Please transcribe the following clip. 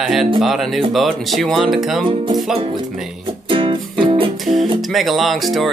I had bought a new boat and she wanted to come float with me. To make a long story